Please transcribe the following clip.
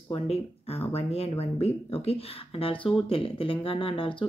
చేసుకోండి 1A and 1B. Okay, and also Telangana and also.